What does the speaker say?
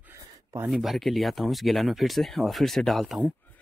पानी भर के ले आता हूँ इस गैलन में फिर से, और फिर से डालता हूँ।